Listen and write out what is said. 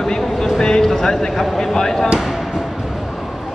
Bewegungsunfähig, das heißt, der Kampf geht weiter.